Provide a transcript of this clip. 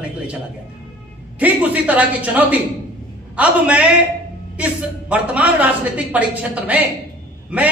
के लिए चला गया था। ठीक उसी तरह की चुनौती अब मैं इस वर्तमान राजनीतिक परिक्षेत्र में मैं।